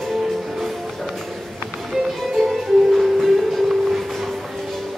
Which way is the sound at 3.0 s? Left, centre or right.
Centre.